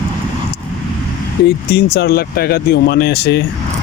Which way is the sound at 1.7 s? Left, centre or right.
Left.